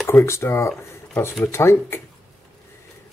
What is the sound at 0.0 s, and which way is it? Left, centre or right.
Speech, left.